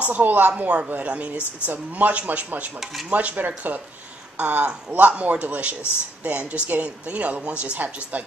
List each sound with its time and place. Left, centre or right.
0.0 s a man's voice: right
2.8 s speech: centre
3.1 s a man's voice: right